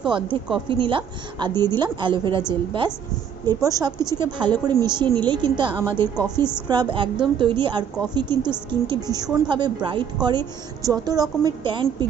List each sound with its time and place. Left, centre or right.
0.0 s a woman's voice: centre